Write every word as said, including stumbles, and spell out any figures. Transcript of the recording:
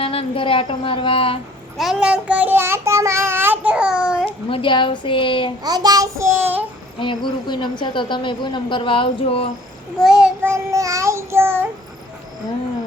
નાના ઘરે આટો મારવા. નાના ઘરે આટો મારવા. મજા આવશે. મજા. અહીંયા ગુરુ પૂનમ છે તો તમે પૂનમ કરવા આવજો. ગુરુ પૂનમ આવજો. હા.